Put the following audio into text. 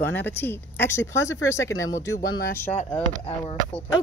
Bon appetit. Actually, pause it for a second and we'll do one last shot of our full plate.